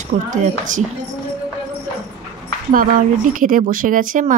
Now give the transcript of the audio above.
করতে যাচ্ছি। বাবা অলরেডি খেতে বসে গেছে, মা।